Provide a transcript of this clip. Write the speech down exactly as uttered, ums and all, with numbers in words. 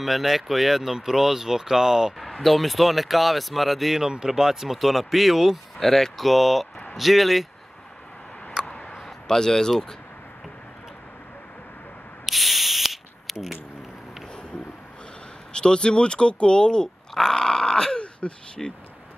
Me neko jednom prozvao kao da umjesto one kave s maradinom prebacimo to na pivu. Rekao, živjeli! Pazi ovaj zvuk. Što si mučko kolu? Aaaa, shit.